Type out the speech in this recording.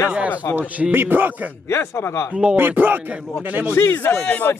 Yes, Lord Jesus. Be broken. Yes, oh my God. Be broken in the name of Jesus.